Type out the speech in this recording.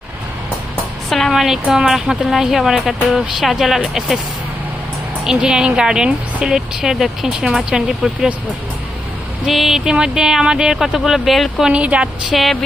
আসসালামু আলাইকুম রহমতুল্লাহি বারাকাতু। Shahjalal SS engineering garden, Sylhet, Dakshin Surma, Chandipur, Pirojpur. জি, ইতিমধ্যে আমাদের কতগুলো বেলকনি যাচ্ছে।